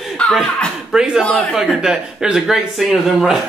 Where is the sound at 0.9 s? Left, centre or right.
Centre.